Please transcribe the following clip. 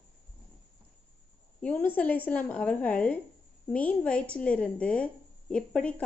யூனுஸ் அலைஹிஸ்ஸலாம் அவர்கள் மீன் வயிற்றிலிருந்து எப்படி